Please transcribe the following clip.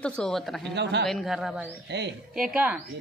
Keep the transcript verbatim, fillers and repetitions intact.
तो सोवत रहे हम गइन घर रहा बाजे। ए का।